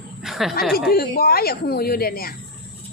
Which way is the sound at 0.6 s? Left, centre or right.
Centre.